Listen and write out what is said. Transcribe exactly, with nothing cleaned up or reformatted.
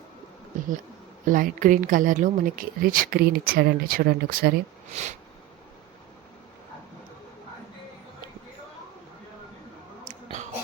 Light green కలర్లో మనకి rich green ఇచ్చాడండి, చూడండి ఒకసారి.